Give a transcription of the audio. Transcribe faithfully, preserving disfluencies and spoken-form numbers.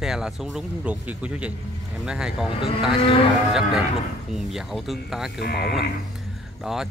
Xe là xuống rúng xuống ruột gì cô chú chị. Em nói hai con tướng tá kiểu mẫu rất đẹp luôn, cùng dạo tướng tá kiểu mẫu nè. Đó.